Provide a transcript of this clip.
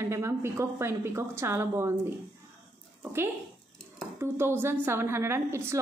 అంటే ma'am peacock పైన peacock చాలా బాగుంది. Okay, 2700 and it's.